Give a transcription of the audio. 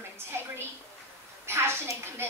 Integrity, passion, and commitment.